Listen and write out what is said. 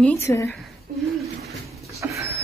Извините.